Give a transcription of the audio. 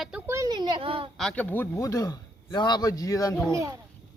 તો કોઈ નહીં નાખ્યું. આ કે ભૂત ભૂત. લે હા, આપણે જીએ તાન જુઓ.